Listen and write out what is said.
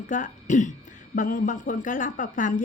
ก็ บางคนก็รับความ